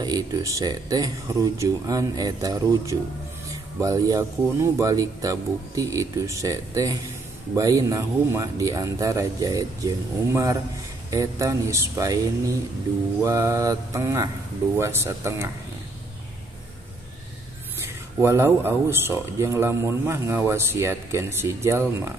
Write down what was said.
Itu se teh rujuan eta ruju. Bal yakunu balik tabukti itu se teh bainahuma di antara Zaid jeung Umar eta nisfaini dua tengah, dua setengah. Walau auso jeung lamun mah ngawasiatkeun si jalma.